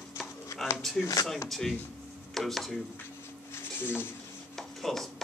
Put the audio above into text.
And 2 sine t goes to 2 cos.